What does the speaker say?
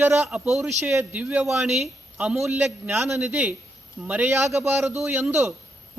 ಅಪೌರುಷೇಯ ದಿವ್ಯವಾಣಿ, ಅಮೂಲ್ಯ ಜ್ಞಾನನಿಧಿ ಮರೆಯಾಗಬಾರದು ಎಂದು.